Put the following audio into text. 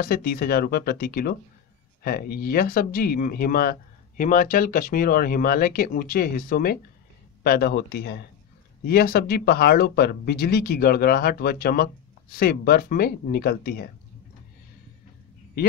से 30,000 रुपये प्रति किलो है। यह सब्जी हिमाचल, कश्मीर और हिमालय के ऊंचे हिस्सों में पैदा होती है। यह सब्जी पहाड़ों पर बिजली की गड़गड़ाहट व चमक से बर्फ में निकलती है। यह।